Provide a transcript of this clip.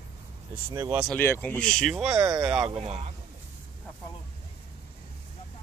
Esse negócio ali é combustível ou é água, mano? Falou.